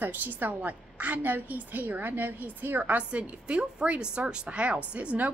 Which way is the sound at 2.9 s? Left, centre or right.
Right.